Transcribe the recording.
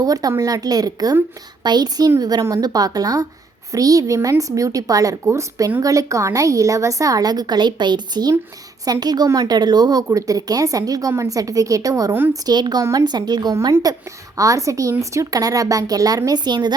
Over தமிழ்நாட்டில் இருக்குது. பயிற்சியின் விவரம் வந்து பார்க்கலாம். Free women's beauty parlour course, பெண்களுக்கான இலவச அழகு கலை பயிற்சி. சென்ட்ரல் கவர்மெண்ட்டோட லோகோ கொடுத்துருக்கேன். சென்ட்ரல் கவர்மெண்ட் சர்டிஃபிகேட்டும் வரும். State government, central government, RSETI institute, Canara bank எல்லாருமே சேர்ந்து தான்.